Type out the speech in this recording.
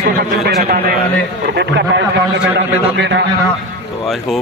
Match चल रहा है। तो I hope.